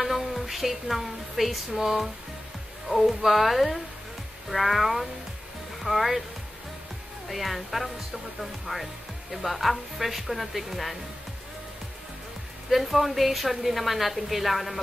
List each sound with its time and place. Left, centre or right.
0.0 s a woman's voice: centre
2.9 s a woman's voice: centre
7.2 s a woman's voice: centre
12.6 s a woman's voice: centre